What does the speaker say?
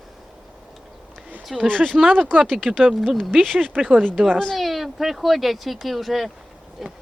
Цю. То щось мало котиків, то більше ж приходить до вас. Вони приходять тільки вже.